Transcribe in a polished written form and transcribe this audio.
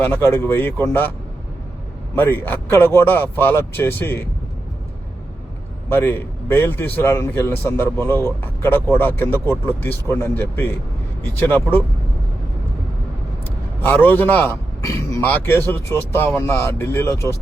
వెనకడుగు వేయకుండా మరి అక్కడ కూడా ఫాలోఅప్ చేసి మరి బెయిల్ తీసుకురావడానికి వెళ్ళిన సందర్భంలో అక్కడ కూడా కింద కోర్టులో తీసుకోండి అని చెప్పి ఇచ్చినప్పుడు ఆ రోజున మా కేసులు చూస్తా ఉన్న ఢిల్లీలో చూస్తా.